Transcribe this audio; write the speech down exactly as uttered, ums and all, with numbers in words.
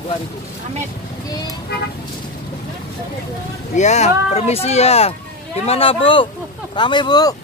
Dua ribu. Amit. Ya, permisi ya. Gimana, Bu? Rame, Bu?